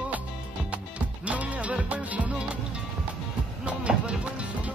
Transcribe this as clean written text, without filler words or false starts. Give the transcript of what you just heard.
No me avergüenzo, no, no me avergüenzo, no.